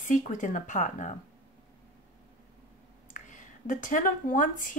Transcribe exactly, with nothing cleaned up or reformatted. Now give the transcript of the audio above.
Seek within the partner. The Ten of Wands